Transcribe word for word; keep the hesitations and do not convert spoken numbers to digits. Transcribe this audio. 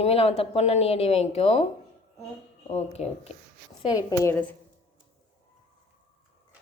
இனிமேல் அவன் தப்பு பண்ணா நீ அடி வாங்கிக்கோ. ஓகே ஓகே, சரி, இப்போ எடு.